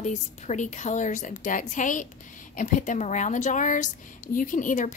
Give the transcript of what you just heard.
These pretty colors of duct tape and put them around the jars. You can either